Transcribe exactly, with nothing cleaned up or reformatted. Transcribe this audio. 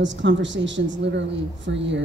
Those conversations literally for years.